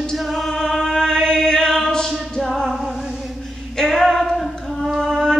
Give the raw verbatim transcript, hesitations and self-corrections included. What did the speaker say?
Shaddai, El Shaddai, El.